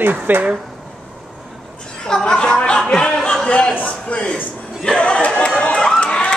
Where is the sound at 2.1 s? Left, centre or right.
Centre.